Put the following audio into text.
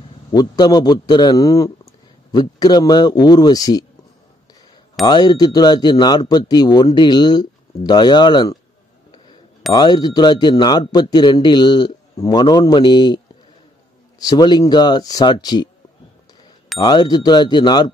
உத்தமபுத்திரன், விக்ரம ஊர்வசி. 1941இல் தயாளன். 1942இல் மனோன்மணி சிவலிங்கா சாட்சி. 1940.